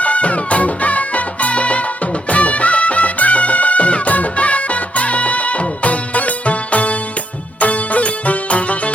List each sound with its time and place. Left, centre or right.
0.0 s music: left